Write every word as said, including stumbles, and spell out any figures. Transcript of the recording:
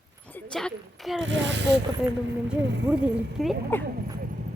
ஜாக்கிரதையாக போக வேண்டும் என்று உறுதியளிக்கிறேன்.